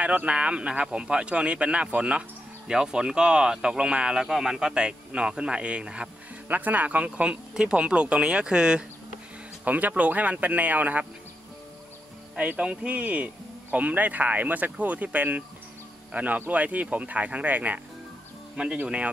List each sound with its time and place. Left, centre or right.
0.0 s speech: centre
12.4 s speech: centre